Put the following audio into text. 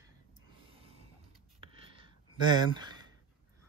Then.